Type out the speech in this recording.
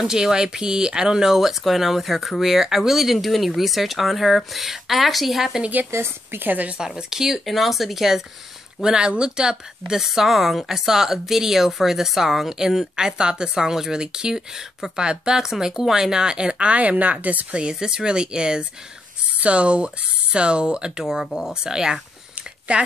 JYP. I don't know what's going on with her career. I really didn't do any research on her. I actually happened to get this because I just thought it was cute, and also because when I looked up the song, I saw a video for the song, and I thought the song was really cute for $5. I'm like, why not? And I am not displeased. This really is so, so adorable. So yeah, that's